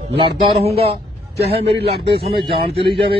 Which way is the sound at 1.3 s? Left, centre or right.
Right.